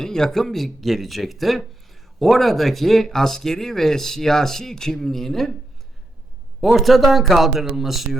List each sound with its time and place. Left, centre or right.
0.0 s speech: centre
6.7 s speech: centre